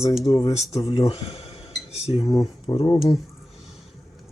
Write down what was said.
Зайду, виставлю сігму порогу.